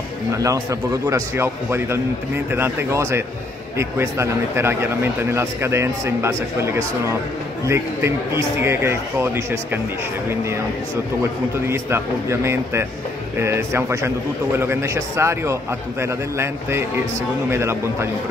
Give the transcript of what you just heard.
La nostra avvocatura si occupa di talmente tante cose e questa la metterà chiaramente nella scadenza in base a quelle che sono le tempistiche che il codice scandisce, quindi sotto quel punto di vista ovviamente stiamo facendo tutto quello che è necessario a tutela dell'ente e secondo me della bontà di un progetto.